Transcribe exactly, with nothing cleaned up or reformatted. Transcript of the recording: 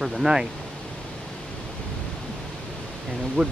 For the night. And it would